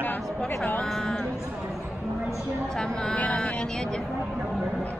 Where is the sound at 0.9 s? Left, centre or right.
Centre.